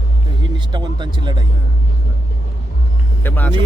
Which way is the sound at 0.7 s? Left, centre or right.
Centre.